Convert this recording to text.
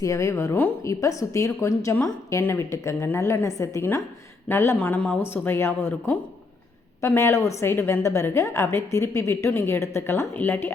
ஈஸியாகவே வரும். இப்போ சுற்றியும் கொஞ்சமாக எண்ணெய் விட்டுக்கோங்க. நல்லெண்ணெய் சேர்த்திங்கன்னா நல்ல மணமாகவும் சுவையாகவும் இருக்கும். இப்போ மேலே ஒரு சைடு வெந்த பிறகு அப்படியே திருப்பி விட்டு நீங்கள் எடுத்துக்கலாம். இல்லாட்டி